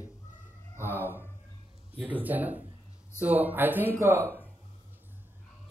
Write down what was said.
YouTube channel. So I think.